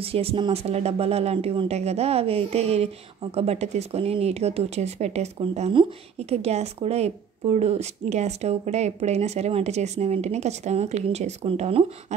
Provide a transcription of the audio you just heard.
చేసిన మసాలా డబ్బాలు అలాంటివి ఉంటాయి కదా, అవి అయితే ఒక బట్ట తీసుకొని నీట్గా తుడిచేసి పెట్టేసుకుంటాను. ఇక గ్యాస్ కూడా ఎప్పుడు, గ్యాస్ స్టవ్ కూడా ఎప్పుడైనా సరే వంట చేసిన వెంటనే ఖచ్చితంగా క్లీన్ చేసుకుంటాను.